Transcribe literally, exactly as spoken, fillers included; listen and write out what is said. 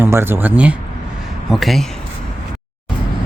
Bardzo ładnie. Ok.